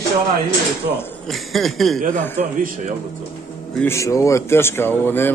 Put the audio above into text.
Više ona 1000 ton. 1 ton više, jel da to? Više, ovo je teška, ovo nema.